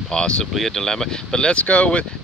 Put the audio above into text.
Possibly a dilemma. But let's go with